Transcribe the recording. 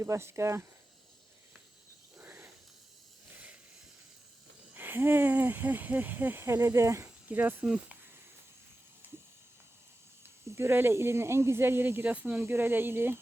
Başka. Hele de Giresun, Görele ilinin en güzel yeri Giresun'un Görele ili.